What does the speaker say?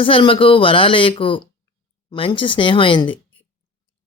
శర్మకు వరాలయ్యకు మంచి స్నేహం అయింది.